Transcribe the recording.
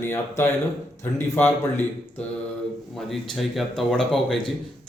आणि आत्ता आहे ना थंडी फार पडली, तर माझी इच्छा आहे की आत्ता वडापाव खायची.